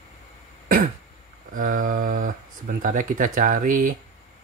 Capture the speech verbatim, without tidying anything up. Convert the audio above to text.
Uh, sebentar ya, kita cari.